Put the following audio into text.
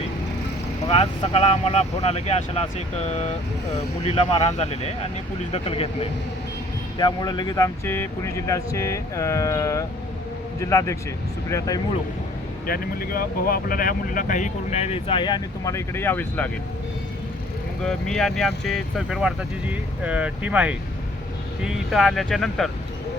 मग आज सकाळी आम्हाला फोन आला की अशाला असं एक मुलीला मारहाण झालेली आहे आणि पोलीस दखल घेत नाही. त्यामुळं लगेच आमचे पुणे जिल्ह्याचे जिल्हाध्यक्ष सुप्रियाताई मुळूक यांनी म्हणले की भाऊ, आपल्याला ह्या मुलीला काही करून न्याय द्यायचा आहे आणि तुम्हाला इकडे यावेच लागेल. मग मी आणि आमचे चौफेर वार्ताची जी टीम आहे ती इथं आल्याच्या नंतर.